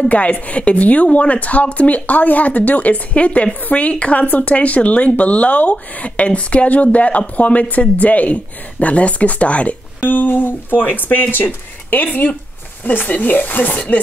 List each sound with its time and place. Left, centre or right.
0.1 s speech: left
10.0 s speech: left